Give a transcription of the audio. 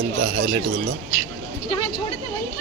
ఎంత హైలైట్గా ఉందో.